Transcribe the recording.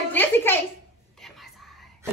Just in case. That my side.